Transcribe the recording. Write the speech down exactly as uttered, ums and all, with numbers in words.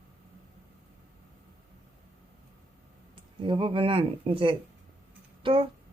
이 부분은 이제 또.